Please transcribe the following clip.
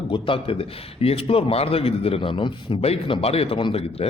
ಗೊತ್ತಾಗ್ತಾಯಿದೆ. ಈ ಎಕ್ಸ್ಪ್ಲೋರ್ ಮಾಡ್ದಾಗಿದ್ದರೆ, ನಾನು ಬೈಕ್ನ ಬಾಡಿಗೆ ತೊಗೊಂಡಾಗಿದ್ದರೆ.